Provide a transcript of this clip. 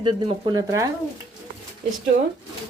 ನಿಮ್ಮ ಅಪ್ಪನ ಹತ್ರ ಎಷ್ಟು?